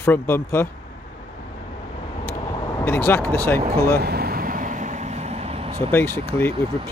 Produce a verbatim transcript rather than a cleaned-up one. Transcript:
Front bumper in exactly the same colour. So basically we've replaced